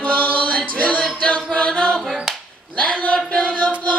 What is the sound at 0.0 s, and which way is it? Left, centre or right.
Chant, left.